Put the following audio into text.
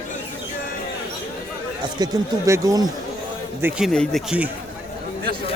আজকে কিন্তু বেগুন দেখি নেই, দেখি।